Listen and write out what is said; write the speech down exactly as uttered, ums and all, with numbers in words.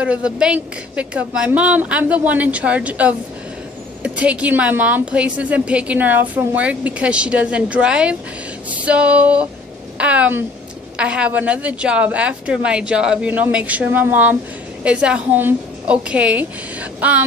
Go to the bank, pick up my mom. I'm the one in charge of taking my mom places and picking her up from work because she doesn't drive. So um, I have another job after my job, you know, make sure my mom is at home okay. Um,